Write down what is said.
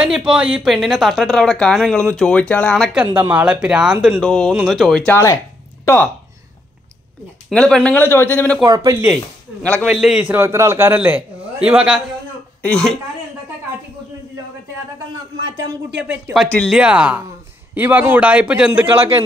ഇനിയിപ്പോ ഈ പെണ്ണിനെ തട്ടിട്ട് അവിടെ കാണാൻ നിങ്ങളൊന്ന് ചോദിച്ചാളെ, അണക്കെന്താ മാളെ ഭ്രാന്തുണ്ടോന്നൊന്ന് ചോദിച്ചാളെ കേട്ടോ. നിങ്ങൾ പെണ്ണുങ്ങളെ ചോദിച്ചാൽ പിന്നെ കുഴപ്പമില്ലേ? നിങ്ങളൊക്കെ വലിയ ഈശ്വരഭക്തരുടെ ആൾക്കാരല്ലേ? ഈ വക പറ്റില്ല. ഈ വക ഉടായ്പ ജന്തുക്കളൊക്കെ.